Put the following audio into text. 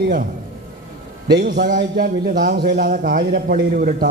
ദൈവം സഹായിച്ചാൽ വലിയ താമസമില്ലാതെ കാഞ്ഞിരപ്പള്ളിയിൽ ഒരു